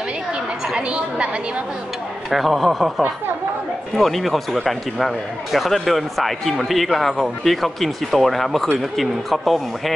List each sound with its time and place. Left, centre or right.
0.7 s a woman's voice: right
2.3 s speech: centre
3.9 s speech: centre